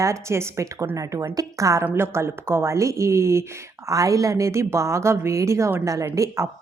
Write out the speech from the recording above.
తయారు చేసి పెట్టుకున్నటువంటి కారంలో కలుపుకోవాలి. ఈ ఆయిల్ అనేది బాగా వేడిగా ఉండాలండి.